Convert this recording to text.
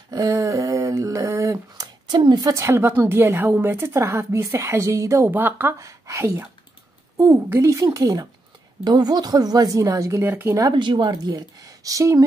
تم فتح البطن ديالها وماتت، راها بصحة جيدة وباقه حيه. Où؟ قال لي فين كاينه؟ Dans votre voisinage، قال لي راه كاينه بالجوار ديالك. Chez.